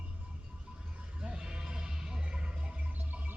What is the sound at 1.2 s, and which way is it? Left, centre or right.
Music, right.